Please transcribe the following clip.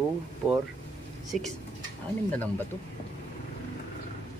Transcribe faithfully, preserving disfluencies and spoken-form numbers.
two, four, six. Anim na lang ba to?